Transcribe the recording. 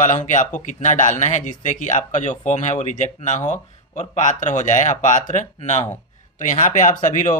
वाला हूँ कि आपको कितना डालना है जिससे कि आपका जो फॉर्म है वो रिजेक्ट ना हो और पात्र हो जाए, अपात्र ना हो। तो यहाँ पे आप सभी लोगों।